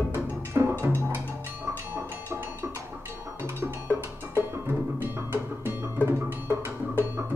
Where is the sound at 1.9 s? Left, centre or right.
Right.